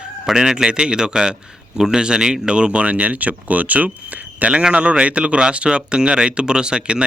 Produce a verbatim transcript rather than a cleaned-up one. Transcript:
పడినట్లయితే ఇదొక good news అని, double bonus అని చెప్పుకోవచ్చు. తెలంగాణలో రైతులకు రాష్ట్ర వ్యాప్తంగా రైతు భరోసా కింద.